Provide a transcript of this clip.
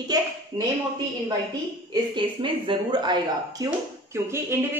ठीक है, name of the invitee इस केस में जरूर आएगा। क्यों? क्योंकि इंडिविजुअल।